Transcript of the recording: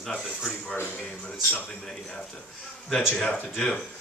Not the pretty part of the game, but it's something that you have to do.